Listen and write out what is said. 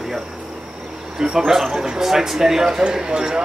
the other. So focus on holding the sight steady on the target and just